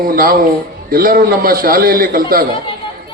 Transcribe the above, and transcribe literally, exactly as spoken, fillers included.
ನಾವು ಎಲ್ಲರೂ ನಮ್ಮ ಶಾಲೆಯಲ್ಲಿ ಕಲಿತಾಗ.